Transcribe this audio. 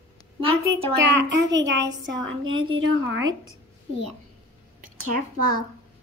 Next one. Okay, guys, so I'm gonna do the heart. Yeah. Be careful.